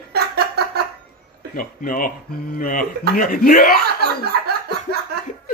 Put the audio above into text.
No, no, no, no, no!